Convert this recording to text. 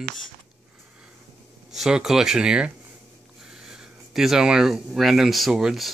Sword collection here. These are my random swords.